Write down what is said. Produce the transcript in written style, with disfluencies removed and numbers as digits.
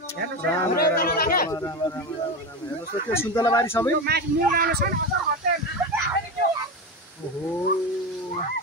राम राम राम राम राम राम राम। हेर्नुहोस् त त्यो सुन्तलाबारी सबै। ओहो।